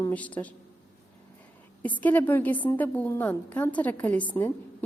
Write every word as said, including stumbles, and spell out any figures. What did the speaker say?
Yapılmıştır. İskele bölgesinde bulunan Kantara Kalesi'nin.